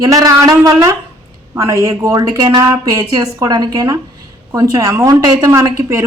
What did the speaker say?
ఇలా రావడం వల్ల మనం ఏ గోల్డ్కైనా పే చేసుకోవడానికైనా కొంచెం అమౌంట్ అయితే మనకి.